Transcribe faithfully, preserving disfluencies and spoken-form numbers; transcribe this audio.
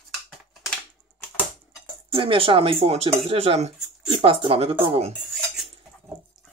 Wymieszamy i połączymy z ryżem i pastę mamy gotową.